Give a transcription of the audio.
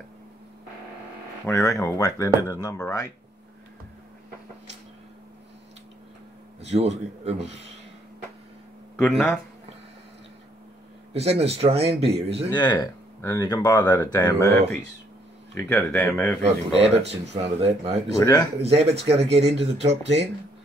What do you reckon? We'll whack that in as number 8. It's yours. Good enough? Is that an Australian beer, is it? Yeah. And you can buy that at Dan Murphy's. If you go to Dan Murphy's, you can buy I'd put Abbott's in front of that, mate. Would you? Is Abbott's going to get into the top 10?